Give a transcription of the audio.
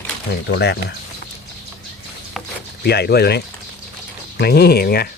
นี่ตัวแรกนะ ใหญ่ด้วยตัวนี้ นี่เป็นไง